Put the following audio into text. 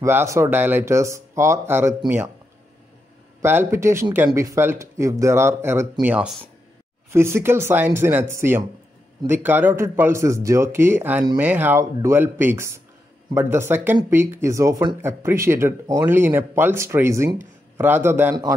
Vasodilators, or arrhythmia. Palpitation can be felt if there are arrhythmias. Physical signs in HCM. The carotid pulse is jerky and may have dual peaks, but the second peak is often appreciated only in a pulse tracing rather than on